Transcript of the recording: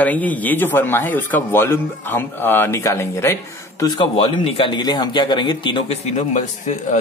करेंगे, ये जो फर्मा है उसका वॉल्यूम हम निकालेंगे, राइट। तो उसका वॉल्यूम निकालने के लिए हम क्या करेंगे, तीनों के तीनों।